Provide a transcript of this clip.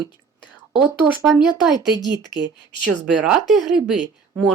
Отож пам'ятайте, дітки, що збирати гриби можна.